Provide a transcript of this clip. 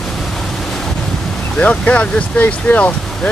They'll come, just stay still.